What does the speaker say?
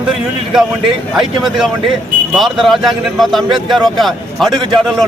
అందరూ యూనిట్గా ఉండి, ఐక్యమత్యగా ఉండి భారత రాజ్యాంగ నిర్మాత అంబేద్కర్ ఒక అడుగు జాడల్లో.